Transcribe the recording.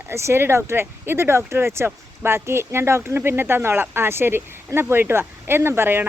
ശരി ഡോക്ടറെ, ഇത് ഡോക്ടർ വെച്ചോ, ബാക്കി ഞാൻ ഡോക്ടറിന് പിന്നെ തന്നോളാം. ആ ശരി, എന്നാൽ പോയിട്ട് വാ എന്നും പറയണം.